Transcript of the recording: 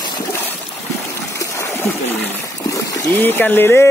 Ikan lele.